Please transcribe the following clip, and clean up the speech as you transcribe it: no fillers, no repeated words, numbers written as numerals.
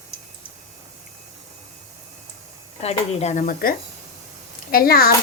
കടുകിടാം നമുക്ക്. എല്ലാം.